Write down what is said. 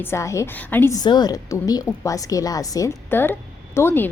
आहे आणि जर तुम्ही उपवास केला असेल तर तो.